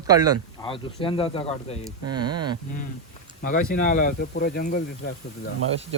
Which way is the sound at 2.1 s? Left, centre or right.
Centre.